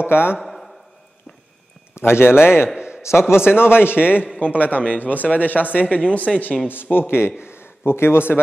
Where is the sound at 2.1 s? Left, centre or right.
Left.